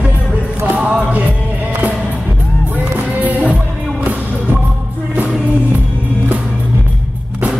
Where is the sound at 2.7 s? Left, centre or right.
Right.